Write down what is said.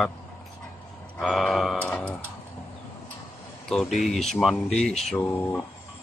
Today is Monday, so.